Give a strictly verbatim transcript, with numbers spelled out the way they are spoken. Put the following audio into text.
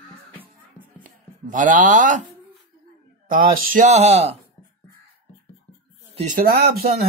भरातास्यः। तीसरा ऑप्शन।